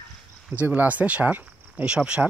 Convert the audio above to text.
যেগুলো আছে সার, এই সব সার।